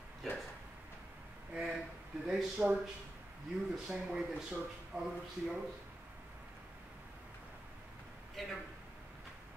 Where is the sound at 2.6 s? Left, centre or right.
Right.